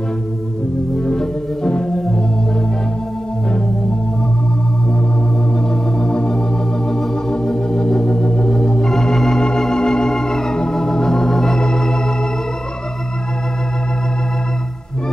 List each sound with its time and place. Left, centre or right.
1.2 s organ: left
5.9 s organ: left